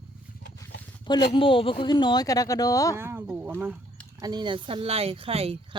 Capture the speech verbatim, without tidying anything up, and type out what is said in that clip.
เพิ่นเลิกโบเพิ่นก็ขึ้นน้อยกระดกกระดอ อ้าวบัวมา อันนี้นะสไลด์ไข่